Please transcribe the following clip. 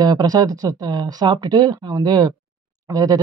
பிரசாதத்தை சாப்பிட்டுட்டு நான் வந்து விரதத்தை.